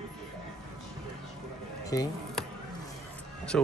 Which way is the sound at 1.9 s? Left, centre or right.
Centre.